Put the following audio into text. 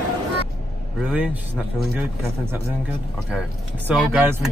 Really? She's not feeling good? Catherine's not feeling good? Okay. So guys, we